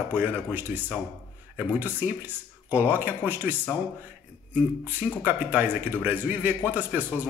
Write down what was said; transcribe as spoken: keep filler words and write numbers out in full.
Apoiando a Constituição? É muito simples. Coloquem a Constituição em cinco capitais aqui do Brasil e vê quantas pessoas vão.